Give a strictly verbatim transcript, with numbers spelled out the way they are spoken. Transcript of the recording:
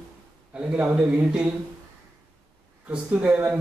അല്ലെങ്കിൽ അവന്റെ വീട്ടിൽ ക്രിസ്തുദേവൻ.